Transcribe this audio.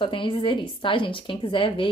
Só tenho a dizer isso, tá, gente? Quem quiser ver.